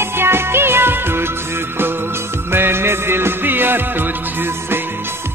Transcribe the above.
प्यार किया, तुझको मैंने दिल दिया तुझसे।